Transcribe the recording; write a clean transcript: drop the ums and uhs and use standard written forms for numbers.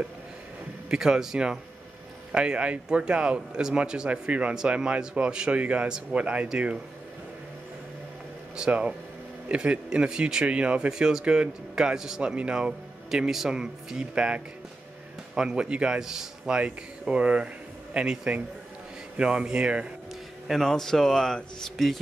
Because, you know, I work out as much as I free run, so I might as well show you guys what I do. So if it in the future, you know, if it feels good, guys, just let me know. Give me some feedback on what you guys like or anything. You know, I'm here. And also, speaking